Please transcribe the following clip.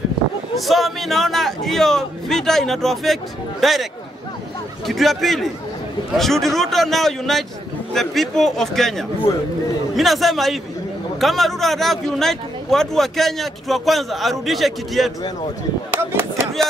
So mi naona hiyo vita inatu affect direct. Kitu ya pili, should Ruto now unite the people of Kenya? Mi nasema hivi, kama Ruto anataka kuunite watu wa Kenya, kitu ya kwanza arudishe kiti yetu. Kitu ya